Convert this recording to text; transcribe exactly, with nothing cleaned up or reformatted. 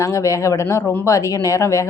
தாங்க வேக விடணும். ரொம்ப அதிக நேரம் வேக.